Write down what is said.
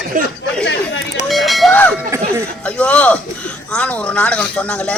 ஐயோ, ஆணும் ஒரு நாடகம் சொன்னாங்களே.